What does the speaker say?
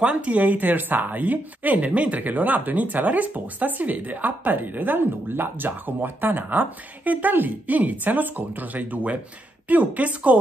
Quanti haters hai? E nel mentre che Leonardo inizia la risposta si vede apparire dal nulla Giacomo Attanà e da lì inizia lo scontro tra i due. Più che scontro,